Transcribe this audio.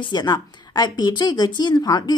写呢？哎，比这个金字旁绿。